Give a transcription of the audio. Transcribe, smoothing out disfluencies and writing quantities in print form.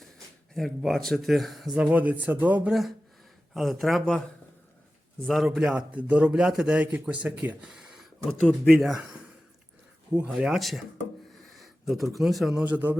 Як бачите, заводиться добре, але треба заробляти, доробляти деякі косяки. Отут біля гаряче, доторкнувся, воно вже добре.